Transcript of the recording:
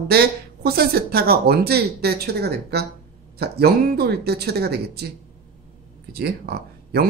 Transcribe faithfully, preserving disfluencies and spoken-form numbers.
코사인 세타가 언제일 때 최대가 될까? 자, 영 도일 때 최대가 되겠지. 그지? 어, 영.